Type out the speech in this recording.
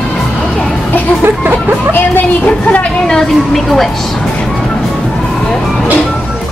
Okay. And then you can put out your nose and you can make a wish.